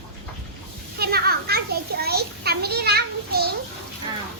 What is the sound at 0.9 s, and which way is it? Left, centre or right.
A child's voice, right.